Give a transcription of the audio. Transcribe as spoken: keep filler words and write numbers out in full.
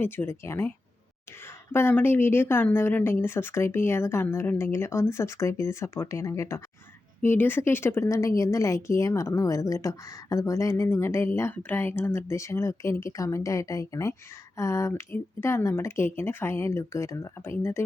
വെച്ച് കൊടുക്കുകയാണേ. അപ്പോൾ നമ്മുടെ ഈ വീഡിയോ കാണുന്നവരുണ്ടെങ്കിൽ, സബ്സ്ക്രൈബ് ചെയ്യാതെ കാണുന്നവരുണ്ടെങ്കിൽ ഒന്ന് സബ്സ്ക്രൈബ് ചെയ്ത് സപ്പോർട്ട് ചെയ്യണം കേട്ടോ. വീഡിയോസൊക്കെ ഇഷ്ടപ്പെടുന്നുണ്ടെങ്കിൽ ഒന്ന് ലൈക്ക് ചെയ്യാൻ മറന്നു പോകരുത് കേട്ടോ. അതുപോലെ തന്നെ നിങ്ങളുടെ എല്ലാ അഭിപ്രായങ്ങളും നിർദ്ദേശങ്ങളും ഒക്കെ എനിക്ക് കമൻറ്റായിട്ട് അയക്കണേ. ഇതാണ് നമ്മുടെ കേക്കിന്റെ ഫൈനൽ ലുക്ക് വരുന്നത്. അപ്പോൾ ഇന്നത്തെ